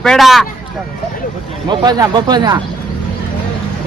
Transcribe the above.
પેડા મફતના મફતના.